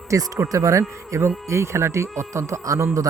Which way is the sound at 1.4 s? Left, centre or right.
Right.